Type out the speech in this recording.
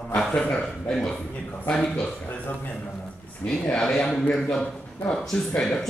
A przepraszam, daj mocniej. Nie Koska. Pani Koska. To jest odmienne nazwisko. Nie, nie, ale ja mówiłem do... No, wszystko jedno.